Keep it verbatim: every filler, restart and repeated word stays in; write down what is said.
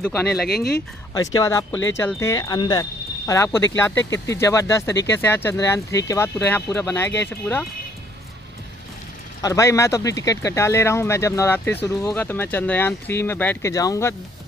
दुकानें लगेंगी। और इसके बाद आपको ले चलते हैं अंदर और आपको दिखलाते हैं कितनी ज़बरदस्त तरीके से यहाँ चंद्रयान थ्री के बाद पूरा यहाँ पूरा बनाया गया इसे पूरा। और भाई मैं तो अपनी टिकट कटा ले रहा हूँ, मैं जब नवरात्रि शुरू होगा तो मैं चंद्रयान थ्री में बैठ के जाऊँगा।